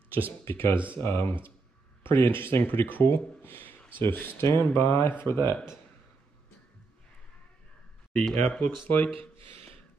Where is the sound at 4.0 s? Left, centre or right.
Left.